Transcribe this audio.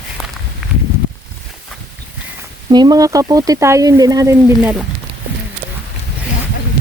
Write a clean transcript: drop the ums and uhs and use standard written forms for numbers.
May mga kaputi tayo hindi natin dinala.